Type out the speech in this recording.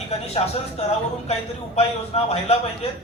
ठिकाणी शासन स्तरावरून काहीतरी उपाययोजना व्हायला पाहिजेत.